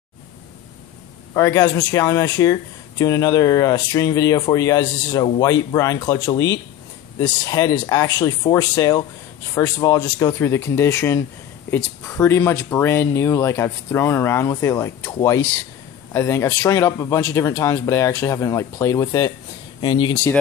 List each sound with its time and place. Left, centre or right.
1.3 s speech: left
2.0 s speech: left
10.4 s speech: left
12.1 s speech: left
16.1 s speech: left
19.8 s speech: left